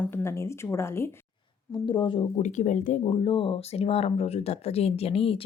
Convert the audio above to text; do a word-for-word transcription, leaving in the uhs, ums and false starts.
ఉంటుందనేది చూడాలి. ముందు రోజు గుడికి వెళ్తే గుడిలో శనివారం రోజు దత్త జయంతి అని.